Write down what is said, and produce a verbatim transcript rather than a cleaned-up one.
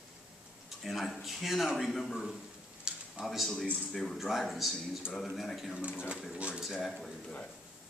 And I cannot remember, obviously they were driving scenes, but other than that, I can't remember what they were exactly, but.